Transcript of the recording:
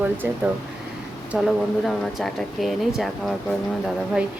বলছে। তো চলো বন্ধুরা, আমরা চাটা খেয়ে নিই। চা খাওয়ার পরে তোমার দাদাভাই।